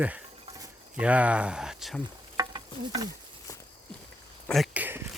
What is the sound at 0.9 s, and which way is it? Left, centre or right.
Speech, centre.